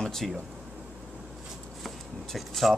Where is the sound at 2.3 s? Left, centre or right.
Centre.